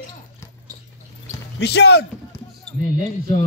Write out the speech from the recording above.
Mission! Melencio.